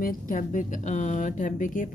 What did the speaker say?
මේ ටැබ් එකේ.